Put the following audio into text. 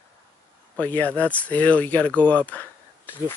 But yeah, that's the hill you got to go up to go.